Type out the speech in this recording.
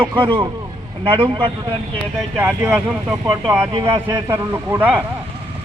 ఒక్కరు నడుం కట్టడానికి ఏదైతే ఆదివాసులతో పాటు ఆదివాసేతరులు కూడా.